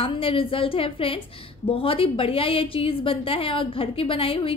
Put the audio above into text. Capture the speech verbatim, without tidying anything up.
सामने रिजल्ट है फ्रेंड्स, बहुत ही बढ़िया ये चीज़ बनता है और घर की बनाई हुई।